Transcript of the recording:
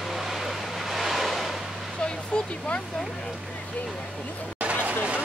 Zo, je voelt die warmte ook.